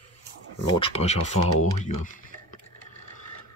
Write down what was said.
Lautsprecher VH hier.